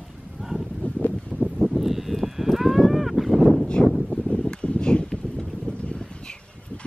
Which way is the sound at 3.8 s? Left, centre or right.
Centre.